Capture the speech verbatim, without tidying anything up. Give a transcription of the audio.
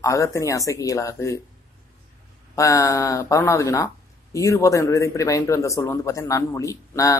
அகத்தினை அசைக்க இயலாது. பதினொன்றாவது வினா, ஈறுபதம் என்று இப்படி பயின்று வந்த சொல் வந்து பார்த்தீங்கன்னா நன்மொழி.